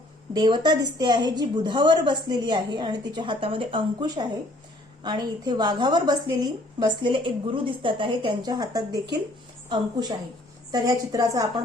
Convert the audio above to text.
देवता दिसते आहे जी बुधावर बसलेली आहे आणि तिच्या हातामध्ये अंकुश आहे. आणि इथे वाघावर बसलेले एक गुरु दिसतात आहे, त्यांच्या हातात देखील अंकुश आहे. तर ह्या चित्राचा आपण